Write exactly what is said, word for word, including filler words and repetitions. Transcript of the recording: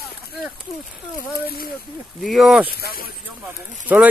¡Qué justo ha venido, tío! Dios. Solo